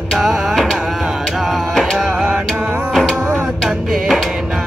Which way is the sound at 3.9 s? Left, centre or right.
Centre.